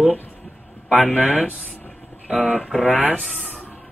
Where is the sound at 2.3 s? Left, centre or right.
Left.